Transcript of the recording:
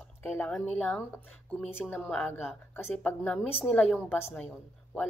Kailangan nilang gumising ng maaga kasi pag na-miss nila yung bus na yon, wala.